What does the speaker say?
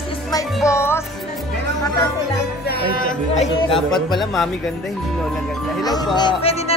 Is my boss. Ay, dapat pala mami ganda, hindi lola ganda. Hello po. Pwede na.